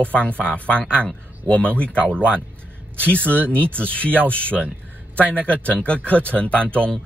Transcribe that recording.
方法方案，我们会搞乱。其实你只需要选在那个整个课程当中。